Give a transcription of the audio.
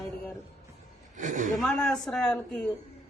నాయుడు గారు విమానాశ్రయాలకి.